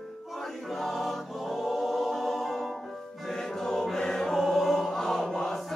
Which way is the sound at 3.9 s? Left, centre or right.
Centre.